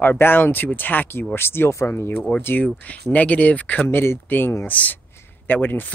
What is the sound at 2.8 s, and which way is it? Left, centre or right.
Speech, left.